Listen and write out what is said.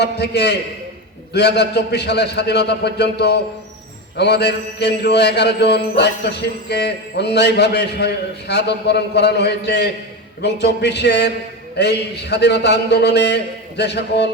থেকে 2024 সালের স্বাধীনতা পর্যন্ত আমাদের কেন্দ্রীয় 11 জন দায়িত্বশীলকে অন্যায়ভাবে শাহাদত বরণ করানো হয়েছে এবং 24-এর এই স্বাধীনতা আন্দোলনে যে সকল।